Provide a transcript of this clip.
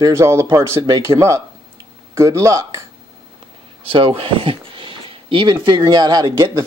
There's all the parts that make him up. Good luck. So even figuring out how to get the